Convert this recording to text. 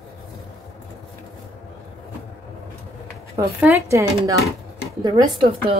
Perfect. And the rest of the